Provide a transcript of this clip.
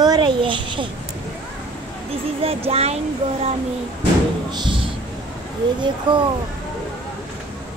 हो रही है। This is a giant gourami fish. ये देखो।